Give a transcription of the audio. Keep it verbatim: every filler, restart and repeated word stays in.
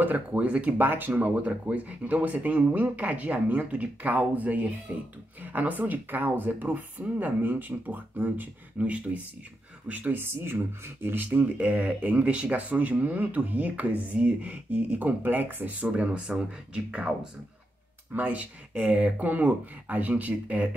Outra coisa que bate numa outra coisa. Então você tem o encadeamento de causa e efeito. A noção de causa é profundamente importante no estoicismo. O estoicismo, eles têm é, é, investigações muito ricas e, e, e complexas sobre a noção de causa. Mas é, como a gente é,